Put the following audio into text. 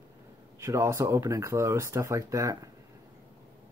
Should also open and close, stuff like that.